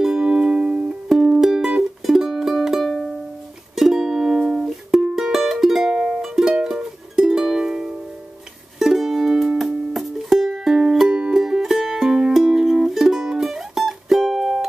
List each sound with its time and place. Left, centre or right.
0.0 s music: centre
1.0 s music: centre
2.8 s music: centre
3.7 s music: centre
5.9 s music: centre
11.1 s music: centre
11.3 s music: centre